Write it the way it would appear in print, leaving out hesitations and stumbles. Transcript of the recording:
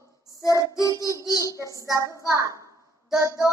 Сердитий вітер завива, додому.